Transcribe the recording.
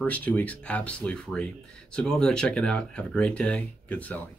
First 2 weeks absolutely free. So go over there, check it out. Have a great day. Good selling.